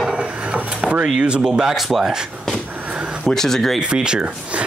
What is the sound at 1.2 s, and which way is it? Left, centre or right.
Speech, centre.